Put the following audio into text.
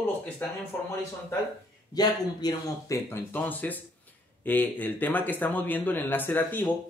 Los que están en forma horizontal ya cumplieron octeto. Entonces, el tema que estamos viendo, el enlace dativo.